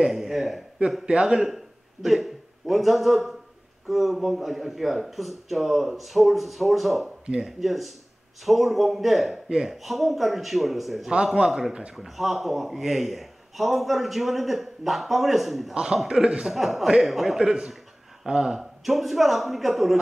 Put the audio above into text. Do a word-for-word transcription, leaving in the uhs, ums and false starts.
예. 예. 그 대학을 이제 원산서 그 뭔가 그러니까 저 서울 서울서 예. 이제 서울공대 예. 화공과를 지원했어요. 제가. 화학공학과를 가셨구나. 화학공학. 예, 예. 화공과를 지원했는데 낙방을 했습니다. 아, 떨어졌습니다. 예, 왜 떨어졌습니까? 아. 점수가 나쁘니까 떨어졌.